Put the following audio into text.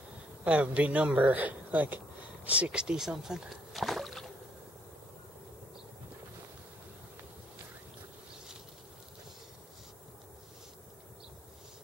That would be number, like, 60 something.